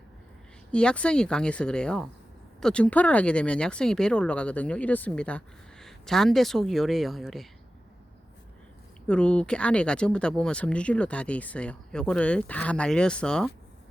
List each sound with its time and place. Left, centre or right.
0.7 s speech: centre
9.0 s speech: centre